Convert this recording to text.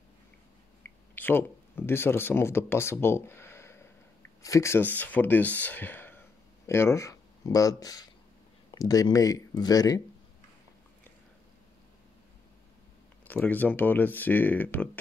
So these are some of the possible fixes for this error, but they may vary. For example, let's see,